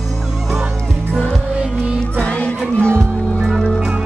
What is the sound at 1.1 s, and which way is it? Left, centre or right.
Music, centre.